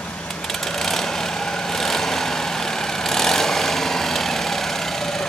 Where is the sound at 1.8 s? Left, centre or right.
Centre.